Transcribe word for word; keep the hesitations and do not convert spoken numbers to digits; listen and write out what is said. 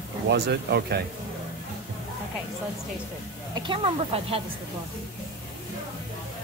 Was it? Okay. Okay, so let's taste it. I can't remember if I've had this before.